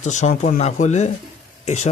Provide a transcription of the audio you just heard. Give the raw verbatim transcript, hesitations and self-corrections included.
আত্মসমর্পণ না করলে এসব।